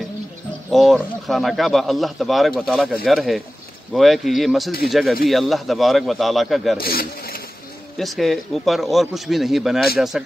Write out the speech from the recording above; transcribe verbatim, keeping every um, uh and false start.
और खाना काबा अल्लाह तबारक व तआला का घर है। गोया कि ये मस्जिद की जगह भी अल्लाह तबारक व तआला का घर है। इसके ऊपर और कुछ भी नहीं बनाया जा सकता।